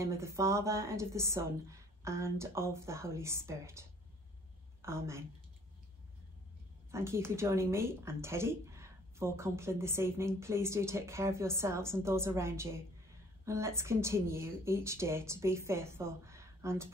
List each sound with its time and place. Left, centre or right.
0.0 s speech: centre
4.8 s speech: centre
6.9 s speech: centre